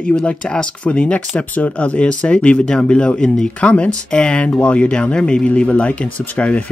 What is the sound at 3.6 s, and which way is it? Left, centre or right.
Speech, left.